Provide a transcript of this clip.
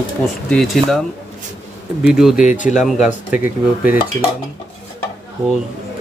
Post দিয়েছিলাম, video দিয়েছিলাম গাছ থেকে কীভাবে পেরেছিলাম।